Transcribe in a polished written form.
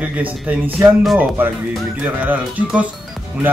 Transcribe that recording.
Aquel que se está iniciando o para el que le quiere regalar a los chicos, una